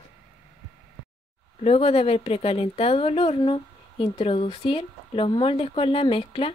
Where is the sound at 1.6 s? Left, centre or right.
Left.